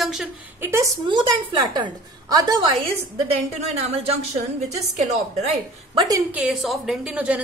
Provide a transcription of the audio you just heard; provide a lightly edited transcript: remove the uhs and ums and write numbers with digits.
Junction, it is smooth and flattened. Otherwise, the dentino-enamel junction, which is scalloped, right? But in case of dentinogenesis